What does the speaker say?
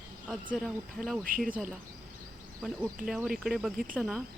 आज जरा उठायला उशीर झाला, पण उठल्यावर इकडे बघितलं ना.